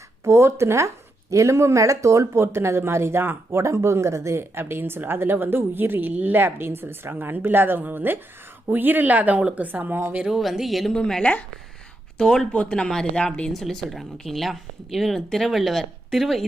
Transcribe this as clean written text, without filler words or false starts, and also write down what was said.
போத்துன எலும்பு மேலே தோல் போர்த்துனது மாதிரி தான் உடம்புங்கிறது அப்படின்னு சொல்லி, அதில் வந்து உயிர் இல்லை அப்படின்னு சொல்லி சொல்கிறாங்க. அன்பில்லாதவங்க வந்து உயிர் இல்லாதவங்களுக்கு சமம், வெறும் வந்து எலும்பு மேலே தோல் போத்துன மாதிரி தான் அப்படின்னு சொல்லி சொல்கிறாங்க. ஓகேங்களா? இவர் திருவள்ளுவர்.